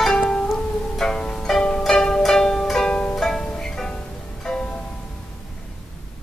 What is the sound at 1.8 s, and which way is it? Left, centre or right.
Music, centre.